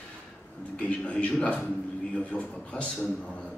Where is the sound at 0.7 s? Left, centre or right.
Centre.